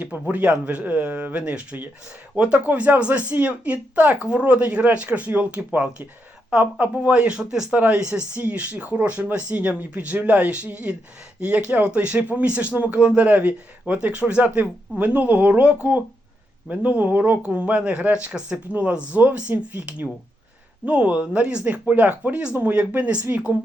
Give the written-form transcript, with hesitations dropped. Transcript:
Типу бур'ян винищує. Отако взяв, засіяв і так вродить гречка, що йолки-палки. А буває, що ти стараєшся, сієш і хорошим насінням, і підживляєш, і як я ото ще й по місячному календареві. От якщо взяти минулого року в мене гречка сипнула зовсім фігню. Ну, на різних полях по-різному, якби не свій комбайн.